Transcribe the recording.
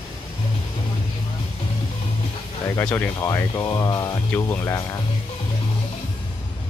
Đây có số điện thoại của chủ vườn lan ha.